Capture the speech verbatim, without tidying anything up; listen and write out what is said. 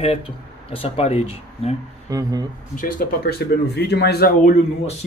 Reto essa parede, né? Uhum. Não sei se dá pra perceber no vídeo, mas a olho nu assim.